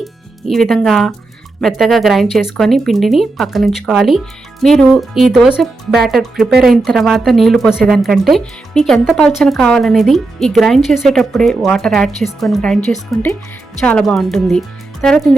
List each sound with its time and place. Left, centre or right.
0.0 s speech: centre